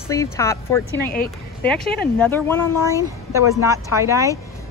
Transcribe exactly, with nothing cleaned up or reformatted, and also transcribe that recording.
Sleeve top, fourteen ninety-eight. They actually had another one online that was not tie-dye.